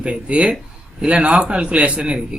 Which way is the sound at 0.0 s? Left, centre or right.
Right.